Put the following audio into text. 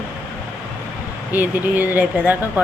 ఇది యూజ్డ్ అయిపోయేదాకా.